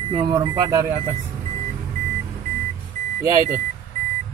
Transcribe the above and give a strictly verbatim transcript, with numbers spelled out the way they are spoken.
Nomor empat dari atas. Ya, itu.